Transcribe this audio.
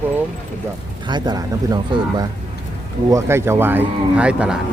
ผมสุดยอดท้ายตลาดนะพี่น้องเขาเห็นว่า วัวใกล้จะวายท้ายตลาด